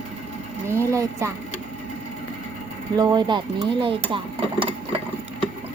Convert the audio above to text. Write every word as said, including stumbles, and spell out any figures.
นี่เลยจ้ะ โรยแบบนี้เลยจ้ะ